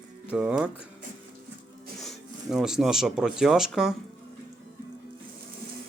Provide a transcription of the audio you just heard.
Так. Ось наша протяжка.